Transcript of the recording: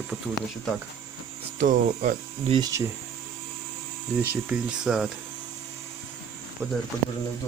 Потужності. Так. 100, 200, 250. Подержано.